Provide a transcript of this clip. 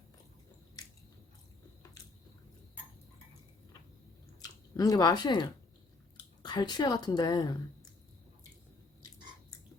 이게 맛이 갈치회 같은데.